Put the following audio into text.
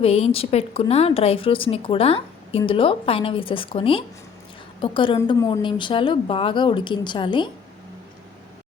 వేయించి పెట్టుకున్న డ్రై ఫ్రూట్స్ని కూడా ఇందులో పైన వేసేసుకొని ఒక 2-3 నిమిషాలు బాగా ఉడికించాలి.